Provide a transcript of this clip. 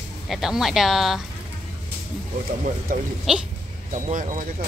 Dah tak muat dah. Oh, tak muat, tak boleh. Eh? Tak muat, mama cakap.